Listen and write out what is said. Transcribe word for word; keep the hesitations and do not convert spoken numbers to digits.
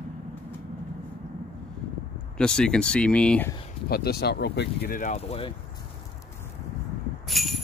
Just so you can see me put this out real quick to get it out of the way.